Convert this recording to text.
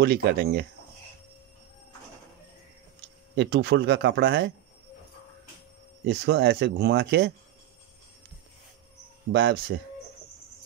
गोली काटेंगे। ये 2 फोल्ड का कपड़ा है, इसको ऐसे घुमा के बैब से।